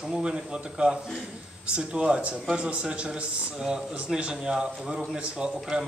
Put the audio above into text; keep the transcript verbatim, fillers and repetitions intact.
Чому виникла така ситуація? Перш за все, через е, зниження виробництва окремих.